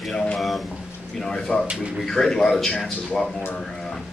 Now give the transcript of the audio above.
I thought we created a lot of chances, a lot more.